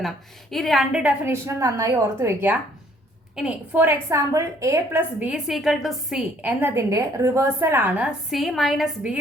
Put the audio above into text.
ഈ രണ്ട് ഡെഫിനേഷനും നന്നായി ഓർത്ത് വെക്കുക. ഇനി for example, A plus B is equal to C എന്നതിന്റെ റിവേഴ്സൽ ആണ് C minus B.